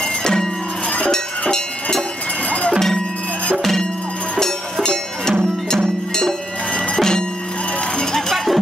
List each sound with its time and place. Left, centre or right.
0.2 s music: left
1.5 s music: left
4.4 s music: centre
7.0 s music: left